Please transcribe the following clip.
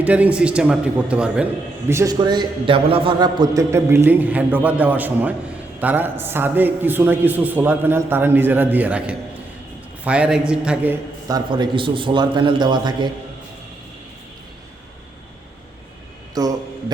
Metering system আপনি করতে পারবেন। বিশেষ করে ডেভেলপাররা প্রত্যেকটা বিল্ডিং হ্যান্ডওভার দেওয়ার সময় তারা ছাদে কিছু না কিছু সোলার প্যানেল তারা নিজেরা দিয়ে রাখে। ফায়ার এক্সিট থাকে, তারপরে কিছু সোলার প্যানেল দেওয়া থাকে। তো।